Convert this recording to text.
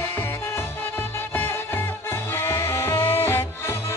(no speech)